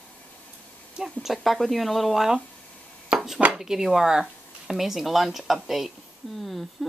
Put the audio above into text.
Yeah, we'll check back with you in a little while. Just wanted to give you our amazing lunch update.